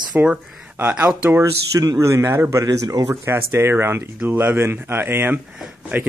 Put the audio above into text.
For outdoors shouldn't really matter, but it is an overcast day around 11 a.m. I can